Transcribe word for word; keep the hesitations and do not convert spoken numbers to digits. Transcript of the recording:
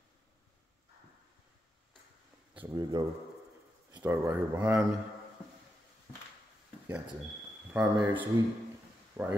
So we'll go start right here behind me. Got the primary suite right here.